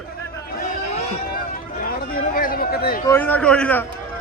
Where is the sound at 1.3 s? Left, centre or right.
Left.